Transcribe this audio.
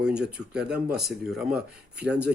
Boyunca Türklerden bahsediyor ama filanca